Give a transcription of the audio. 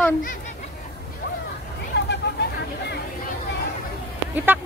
Itak.